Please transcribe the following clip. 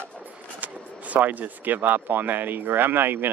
So I just give up on that egret. I'm not even